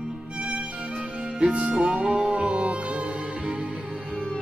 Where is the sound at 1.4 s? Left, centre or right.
Right.